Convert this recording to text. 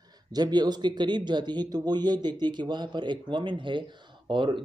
जब ये उसके करीब जाती है तो वो ये देखती है कि वहाँ पर एक वुमन है और।